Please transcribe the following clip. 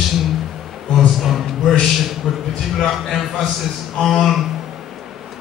Was on worship with particular emphasis on.